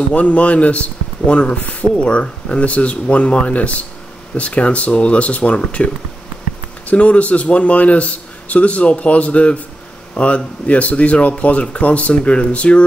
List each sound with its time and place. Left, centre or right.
0.1 s a man's voice: left
6.9 s a man's voice: left